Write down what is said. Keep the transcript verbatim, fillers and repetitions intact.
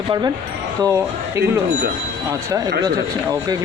পারবেন। তো এগুলো ঝুমকা। আচ্ছা, এগুলো হচ্ছে ওকে।